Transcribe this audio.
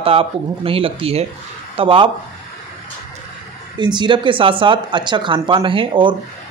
आपको भूख नहीं लगती है, तब आप इन सिरप के साथ साथ अच्छा खान पान रहें और।